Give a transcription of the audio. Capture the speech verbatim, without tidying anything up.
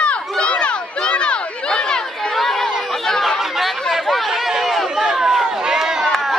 ¡Duro, duro, duro!